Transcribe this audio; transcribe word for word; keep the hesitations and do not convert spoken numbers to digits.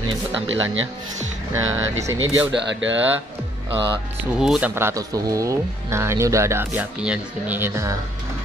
Ini untuk tampilannya. Nah, di sini dia udah ada uh, suhu, temperatur suhu. Nah, ini udah ada api-apinya di sini. Nah.